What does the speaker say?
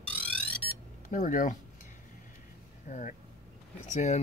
There we go. All right, it's in.